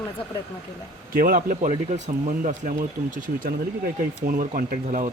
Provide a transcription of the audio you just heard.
करण्याचा प्रयत्न केला आहे. केवळ आपले पॉलिटिकल संबंध असल्यामुळे तुमच्याशी विचारणा झाली की काही काही फोनवर कॉन्टॅक्ट झाला होता?